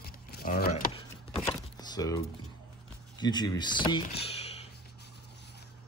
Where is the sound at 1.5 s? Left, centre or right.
Centre.